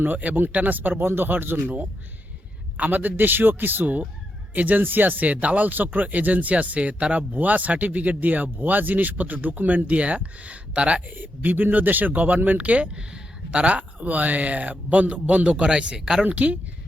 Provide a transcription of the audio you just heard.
এবং ট্রান্সফার বন্ধ হওয়ার জন্য আমাদের দেশীয় কিছু এজেন্সি আছে, দালাল চক্র এজেন্সি আছে, তারা ভুয়া সার্টিফিকেট দিয়ে, ভুয়া জিনিসপত্র ডকুমেন্ট দিয়ে তারা বিভিন্ন দেশের গভর্নমেন্টকে তারা বন্ধ করাইছে। কারণ কি?